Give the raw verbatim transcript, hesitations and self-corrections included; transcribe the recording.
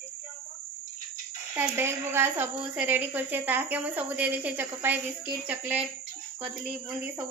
ତାର ବ୍ୟାଗ୍ ବୁଗା ସବୁ ସେ ରେଡ଼ି କରିଛେ। ତାହାକେ ମୁଇଁ ସବୁ ଦେଇ ଦେଇଛେ, ଚକୋପାଇ, ବିସ୍କିଟ୍, ଚକୋଲେଟ୍, କଦଲୀ, ବୁନ୍ଦି ସବୁ।